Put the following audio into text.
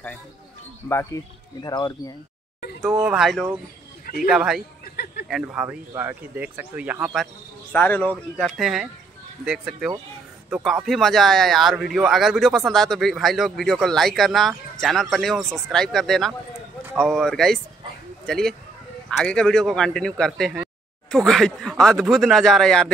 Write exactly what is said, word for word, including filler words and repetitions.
हैं, बाकी इधर और भी हैं। तो भाई लोग टीका भाई एंड भाभी, बाकी देख सकते हो यहाँ पर सारे लोग इकट्ठे हैं, देख सकते हो। तो काफ़ी मज़ा आया यार वीडियो। अगर वीडियो पसंद आया तो भाई लोग वीडियो को लाइक करना, चैनल पर नहीं हो सब्सक्राइब कर देना। और गाइस चलिए आगे का वीडियो को कंटिन्यू करते हैं। तो गाइस अद्भुत नज़ारा यार।